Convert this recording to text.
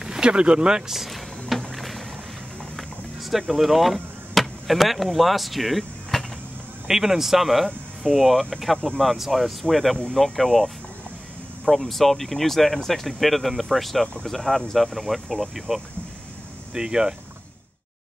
Give it a good mix. Stick the lid on, and that will last you, even in summer, for a couple of months. I swear that will not go off. Problem solved. You can use that, and it's actually better than the fresh stuff because it hardens up and it won't fall off your hook. There you go.